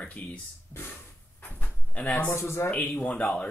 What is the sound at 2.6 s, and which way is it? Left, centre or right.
Speech, centre.